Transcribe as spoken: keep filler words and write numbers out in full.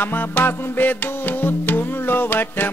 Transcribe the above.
Bus බෙදූ තුන් ලොවට.